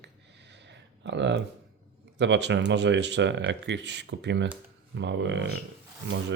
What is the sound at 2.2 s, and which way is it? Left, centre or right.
Speech, right.